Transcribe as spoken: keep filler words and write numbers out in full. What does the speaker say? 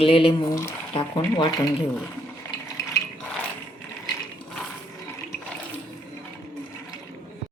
उरलेले मूग टाकून वाटून घेऊया.